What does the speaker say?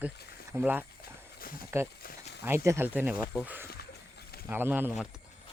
നമ്മളാ ഒക്കെ ആദ്യത്തെ സ്ഥലത്ത് തന്നെ പോകാം. ഓ, നടന്ന് നടന്ന് മടുത്തു.